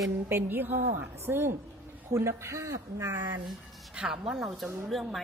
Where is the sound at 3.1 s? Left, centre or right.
Right.